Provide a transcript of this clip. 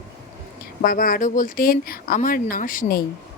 বাবা আরও বলতেন, আমার নাশ নেই।